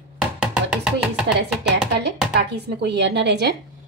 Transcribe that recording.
और इसको इस तरह से टैप कर ले ताकि इसमें कोई एयर ना रह जाए।